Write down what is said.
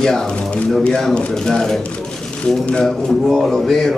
Innoviamo per dare un ruolo vero.